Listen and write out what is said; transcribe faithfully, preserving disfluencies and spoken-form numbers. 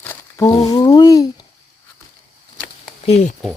ปุ้ย พี่